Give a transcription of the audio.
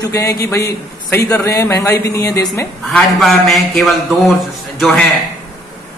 चुके हैं कि भाई सही कर रहे हैं, महंगाई भी नहीं है देश में। भाजपा में केवल दो जो हैं।